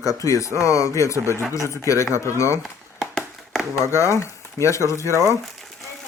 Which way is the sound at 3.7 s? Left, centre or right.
Left.